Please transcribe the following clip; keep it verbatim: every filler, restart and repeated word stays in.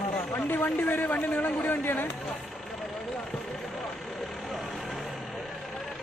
വണ്ടി വണ്ടി വരും, വണ്ടി നീളം കൂടിയ വണ്ടിയാണ്.